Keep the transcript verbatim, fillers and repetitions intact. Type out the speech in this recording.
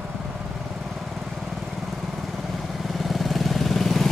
(no speech)